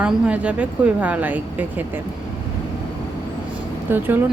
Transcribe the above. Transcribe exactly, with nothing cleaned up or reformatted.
হয়ে যাবে, খুবই ভালো লাগবে খেতে। তো চলুন।